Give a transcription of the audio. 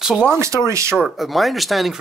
So long story short, my understanding